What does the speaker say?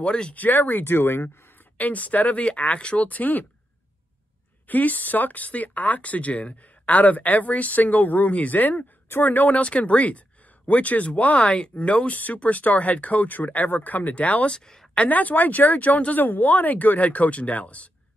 What is Jerry doing instead of the actual team? He sucks the oxygen out of every single room he's in to where no one else can breathe, which is why no superstar head coach would ever come to Dallas. And that's why Jerry Jones doesn't want a good head coach in Dallas.